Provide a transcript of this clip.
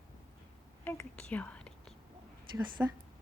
아이고 귀여워, 우리. 찍었어?